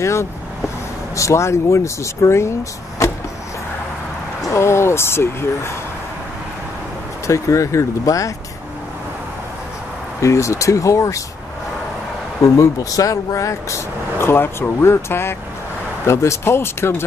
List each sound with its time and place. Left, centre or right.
0.0 s speech: left
4.5 s speech: left
7.2 s speech: left
10.2 s speech: left
12.4 s speech: left